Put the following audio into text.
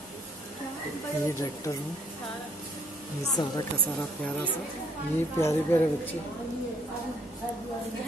ये डायरेक्टर हूँ, ये सारा का सारा प्यारा सा, ये प्यारे प्यारे बच्चे।